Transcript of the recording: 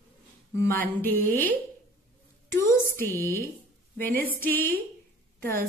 Monday, Tuesday, Wednesday, Thursday.